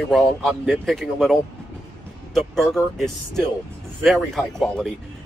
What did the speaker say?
Wrong, I'm nitpicking a little. The burger is still very high quality.